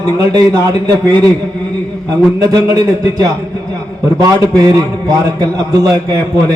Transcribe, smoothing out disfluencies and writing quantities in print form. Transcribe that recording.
നിങ്ങളുടെ ഈ നാടിന്റെ പേര് അങ്ങ് ഉന്നതങ്ങളിൽ എത്തിച്ച ഒരുപാട് പേര്, പാറക്കൽ അബ്ദുള്ളയെ പോലെ.